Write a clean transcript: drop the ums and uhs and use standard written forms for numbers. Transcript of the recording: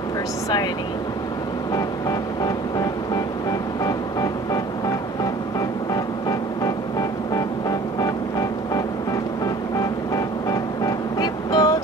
For society. People